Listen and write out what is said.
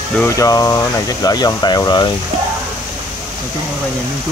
Đưa cho cái này chắc gửi cho ông Tèo rồi. Nói chung là nhà nghiên cứu.